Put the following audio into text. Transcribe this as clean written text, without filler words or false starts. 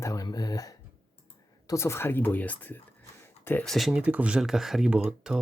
To, co w Haribo jest, w sensie nie tylko w żelkach Haribo, to.